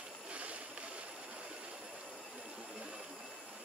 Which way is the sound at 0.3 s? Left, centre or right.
Right.